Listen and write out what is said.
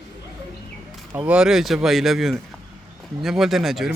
How are ചോദിച്ചപ്പോൾ I love you. ഇന്നെ പോലെ തന്നെ ഒരു.